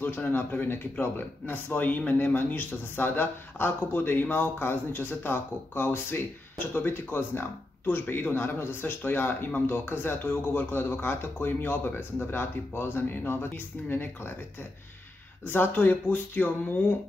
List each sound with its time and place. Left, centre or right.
0.0 s a man's voice: left
15.4 s a man's voice: left